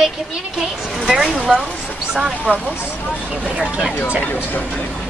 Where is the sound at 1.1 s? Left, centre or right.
Centre.